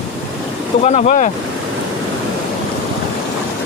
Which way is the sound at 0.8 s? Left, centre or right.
Left.